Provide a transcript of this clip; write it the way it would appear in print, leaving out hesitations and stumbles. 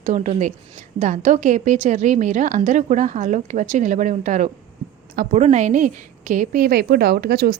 ఉంటుంది. దాంతో KP, cherry, మీరా అందరూ కూడా హాల్లోకి వచ్చి నిలబడి ఉంటారు. అప్పుడు నయని కేపీ వైపు డౌట్గా చూస్తూ.